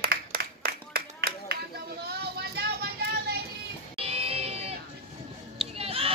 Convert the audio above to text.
One down, ladies.